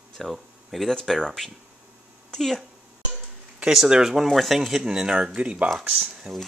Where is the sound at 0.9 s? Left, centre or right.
Centre.